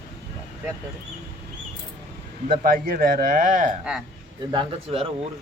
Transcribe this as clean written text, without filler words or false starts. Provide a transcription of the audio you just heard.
இந்த பையன் வேற, என் தங்கச்சி வேற ஊருக்கு.